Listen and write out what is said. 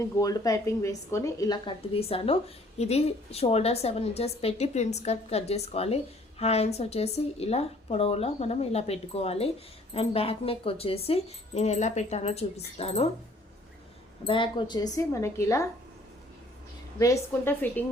Gold piping వేసుకొని ఇలా cut తీసాను. ఇది షోల్డర్ 7 ఇంచెస్ పెట్టి prince cut cut చేసుకోవాలి. హ్యాండ్స్ వచ్చేసి ఇలా పొడవులో మనం ఇలా పెట్టుకోవాలి. And back neck వచ్చేసి నేను ఎలా పెట్టానో చూపిస్తాను. బ్యాక్ వచ్చేసి మనకి ఇలా వేసుకుంటే ఫిట్టింగ్.